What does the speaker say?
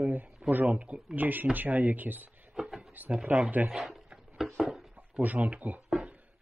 W porządku. 10 jajek jest naprawdę w porządku.